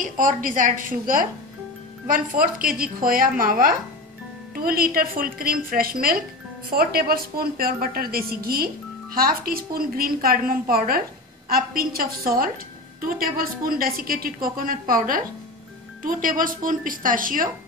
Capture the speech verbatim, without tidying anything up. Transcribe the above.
Or desired sugar, one fourth kilogram khoya mawa, two litre full cream fresh milk, four tablespoon pure butter desi ghee, half teaspoon green cardamom powder, a pinch of salt, two tablespoon desiccated coconut powder, two tablespoon pistachio.